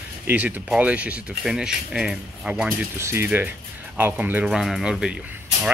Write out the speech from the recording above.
Easy to polish, easy to finish, and I want you to see the outcome later on in another video.